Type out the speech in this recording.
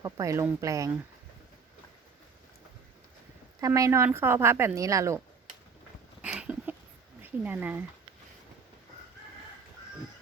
พอปล่อยลงแปลง ทำไมนอนคอพับแบบนี้ล่ะลูก พี่นานา